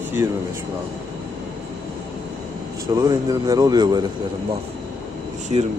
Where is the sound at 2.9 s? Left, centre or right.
Centre.